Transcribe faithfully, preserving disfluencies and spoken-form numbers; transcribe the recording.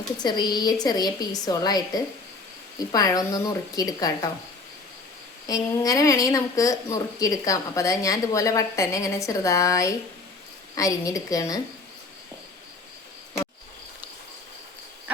നമുക്ക് ചെറിയ ചെറിയ പീസുകളായിട്ട് ഈ പഴം ഒന്ന് നുറുക്കിയെടുക്കാം കേട്ടോ. എങ്ങനെ വേണമെങ്കിൽ നമുക്ക് നുറുക്കിയെടുക്കാം. അപ്പോൾ അതാ ഞാൻ ഇതുപോലെ വട്ടനെ ഇങ്ങനെ ചെറുതായി അരിഞ്ഞെടുക്കുകയാണ്.